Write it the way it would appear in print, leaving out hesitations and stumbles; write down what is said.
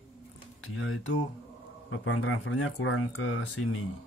Dia itu lubang transfernya kurang ke sini.